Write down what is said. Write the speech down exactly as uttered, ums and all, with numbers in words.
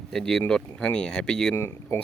อย่ายืนรถทางนี้ให้ไปยืนอง